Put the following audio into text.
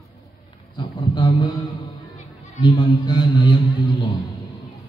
Saq pertame, liman kana yarjullah.